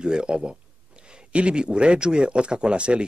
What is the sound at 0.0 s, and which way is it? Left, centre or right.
Speech, right.